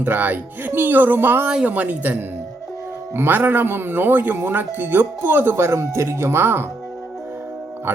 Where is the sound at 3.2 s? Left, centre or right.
Right.